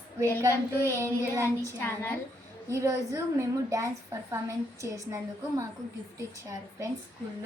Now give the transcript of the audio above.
Welcome to Angel and channel. ఈరోజు మేము dance performance చేసినందుకు మాకు గిఫ్ట్ ఇచ్చారు ఫ్రెండ్స్ స్కూల్లో.